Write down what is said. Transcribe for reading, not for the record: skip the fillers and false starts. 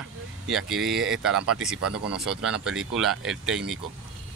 Y aquí estarán participando con nosotros en la película El Técnico.